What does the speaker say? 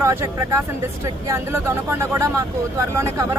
Project ప్రకాశం district కి, అందులో దొనకొండ కూడా మాకు త్వరలోనే కవర్.